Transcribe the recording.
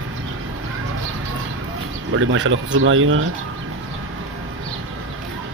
बड़ी माशाअल्लाह खूबसूरत बनाई उन्होंने।